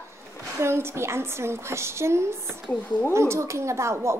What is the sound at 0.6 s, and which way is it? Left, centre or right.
A woman's voice, right.